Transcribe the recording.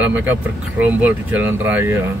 Mereka bergerombol di jalan raya.